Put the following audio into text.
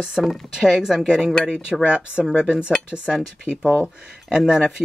Some tags I'm getting ready to wrap some ribbons up to send to people, and then a few